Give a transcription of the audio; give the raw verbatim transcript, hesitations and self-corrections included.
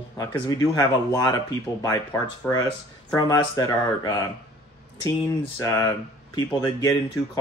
because uh, we do have a lot of people buy parts for us from us that are uh, teens, uh, people that get into cars.